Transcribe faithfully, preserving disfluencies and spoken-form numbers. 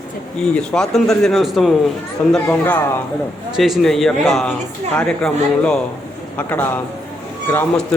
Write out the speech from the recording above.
ఈ స్వాతంత్ర దినోత్సవం సందర్భంగా చేసిన ఈ యొక్క కార్యక్రమంలో అక్కడ గ్రామస్తులు.